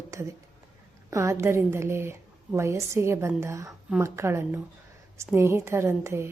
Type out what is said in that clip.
ಆದ್ದರಿಂದಲೇ ವಯಸ್ಸಿಗೆ ಬಂದ ಮಕ್ಕಳನ್ನು ಸ್ನೇಹಿತರಂತೆ.